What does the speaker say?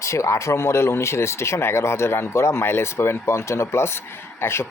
18 model, 19-এর registration, 11,000 run করা, mileage পাবেন 55 plus, 100।